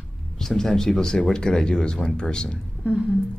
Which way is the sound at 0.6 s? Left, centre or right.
Centre.